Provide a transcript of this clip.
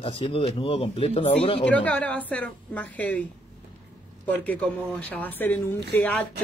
Haciendo desnudo completo en la obra? Sí, y creo que ahora va a ser más heavy. Porque como ya va a ser en un teatro.